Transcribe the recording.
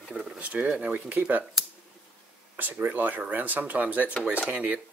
Give it a bit of a stir. Now we can keep a cigarette lighter around. Sometimes that's always handy. It